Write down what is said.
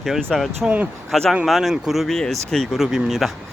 계열사가 총 가장 많은 그룹이 SK그룹입니다.